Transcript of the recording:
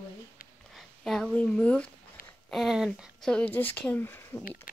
Yeah, we moved, and so we just came.